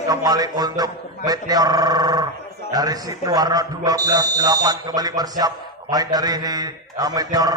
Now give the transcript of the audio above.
Kembali untuk Meteor dari Sidoarjo 12-8 kembali bersiap pemain dari Meteor.